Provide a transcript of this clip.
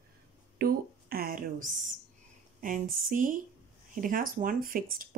two arrows. And C, it has one fixed